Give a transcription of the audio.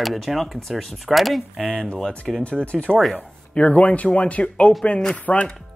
To the channel, consider subscribing, and let's get into the tutorial. You're going to want to open the front